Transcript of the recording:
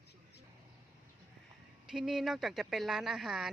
ที่นี่นอกจากจะเป็นร้านอาหาร